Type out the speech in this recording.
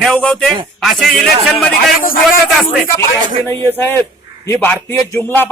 उगवते असे इलेक्शन मध्ये काही उगवतच असते. नाहीये साहेब, ही भारतीय जुमला.